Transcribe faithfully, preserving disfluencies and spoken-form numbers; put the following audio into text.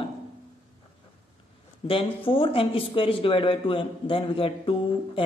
Then four m square is divided by two m, then we get two.